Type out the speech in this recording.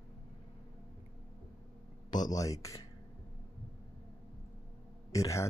But like, it had